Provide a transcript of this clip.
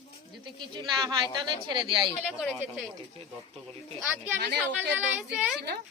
যদি কিছু না হয় তাহলে ছেড়ে দেওয়াই। ছেলে করেছে। আজকে আমি মানে ওকে দোষ সকালবেলা এসে দিচ্ছিল।